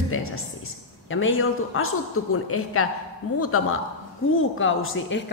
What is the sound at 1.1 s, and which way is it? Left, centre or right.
A man's voice, left.